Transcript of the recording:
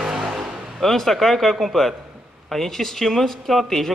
Antes da carga, carga completa. A gente estima que ela esteja